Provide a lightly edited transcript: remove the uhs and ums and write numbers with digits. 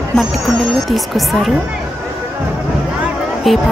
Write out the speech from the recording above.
మట్టి కుండలుగా తీసుకొస్తారు. వేప.